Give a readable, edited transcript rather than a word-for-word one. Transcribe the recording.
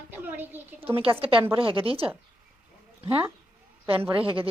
তুমি কি আজকে প্যান ভরে হেগে দিয়েছো? হ্যাঁ, প্যান ভরে হেগে।